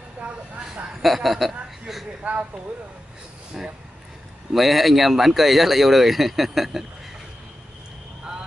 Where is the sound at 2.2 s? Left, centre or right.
Right.